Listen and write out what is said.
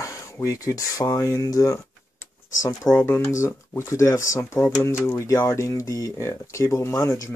We could find some problems, we could have some problems regarding the cable management.